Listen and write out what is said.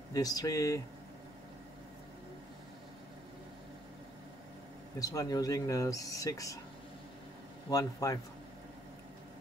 These three, this one using the 615.